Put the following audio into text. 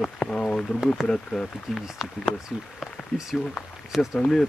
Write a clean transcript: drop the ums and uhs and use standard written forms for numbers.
А другой порядка 50 пригласил. И все. Все остальные.